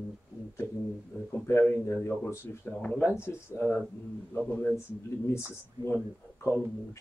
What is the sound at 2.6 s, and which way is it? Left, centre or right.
Speech, centre.